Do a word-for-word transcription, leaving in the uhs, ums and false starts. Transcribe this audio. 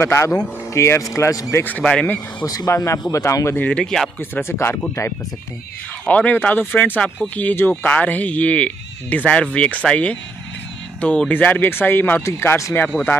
बता दूं gears, clutch, breaks के बारे में, उसके बाद मैं आपको बताऊंगा धीरे धीरे कि आप किस तरह से कार को ड्राइव कर सकते हैं। और मैं बता दूं फ्रेंड्स आपको कि ये जो कार है ये desire we x आई है। तो desire we x I Maruti की कार्स में आपको बता।